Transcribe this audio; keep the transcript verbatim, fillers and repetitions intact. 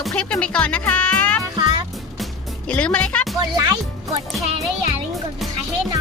คลิปกันไปก่อนนะครับ ครับ อย่าลืมอะไรครับ กดไลค์ กดแชร์และอย่าลืมกด subscribe ให้น้อง